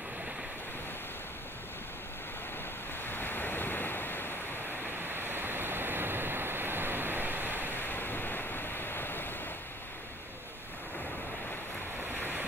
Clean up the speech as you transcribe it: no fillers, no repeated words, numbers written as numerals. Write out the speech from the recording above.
(no speech)